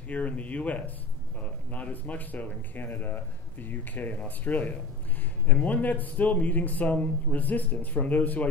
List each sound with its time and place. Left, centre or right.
0.1 s speech: left